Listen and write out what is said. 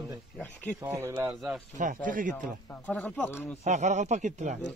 Yaxshi ketdi. Sog'liqlari yaxshi. Ha, qayerga ketdilar? Qoraqalpoq. Ha, Qoraqalpoq ketdilar.